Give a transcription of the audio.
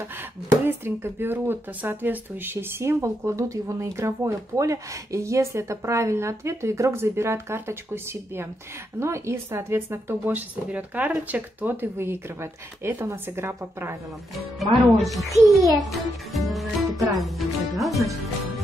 Быстренько берут соответствующий символ, кладут его на игровое поле, и если это правильный ответ, то игрок забирает карточку себе. Ну и, соответственно, кто больше соберет карточек, тот и выигрывает. Это у нас игра по правилам. Мороженое. Хлеб. Ты правильно отгадал, значит,